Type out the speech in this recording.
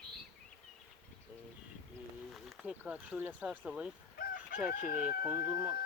Tekrar şöyle sarsalayıp şu çerçeveye kondurma.